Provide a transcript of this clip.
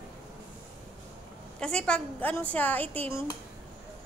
Kasi pag ano siya, itim,